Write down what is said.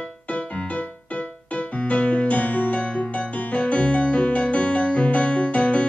(no speech)